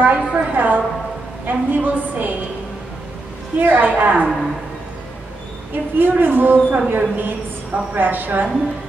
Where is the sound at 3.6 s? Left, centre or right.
Right.